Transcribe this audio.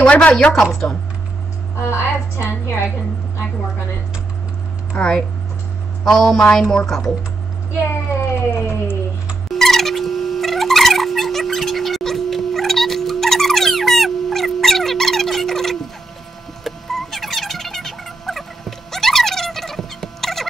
What about your cobblestone? I have 10. Here, I can work on it. All right. I'll mine more cobble. Yay!